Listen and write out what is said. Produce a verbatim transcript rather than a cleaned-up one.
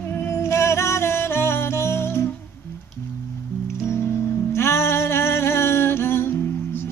Da da da da da. Da da da da.